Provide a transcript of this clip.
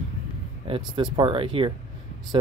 It's this part right here. So